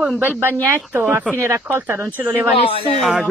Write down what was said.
Poi un bel bagnetto a fine raccolta non ce lo leva nessuno.